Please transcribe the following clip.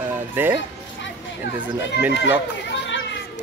There, and there's an admin block.